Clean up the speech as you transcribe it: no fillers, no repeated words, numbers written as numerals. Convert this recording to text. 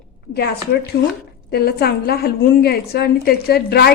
गॅसवर ठेवून त्याला चांगलं हलवून घ्यायचं आणि त्याच्या ड्राय.